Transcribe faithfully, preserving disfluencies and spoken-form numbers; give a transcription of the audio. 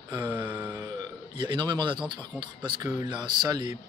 Euh, il y a énormément d'attentes par contre, parce que la salle est